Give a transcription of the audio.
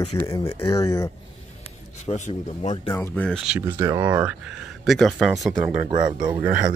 If you're in the area, especially with the markdowns being as cheap as they are. I think I found something I'm going to grab though. We're going to have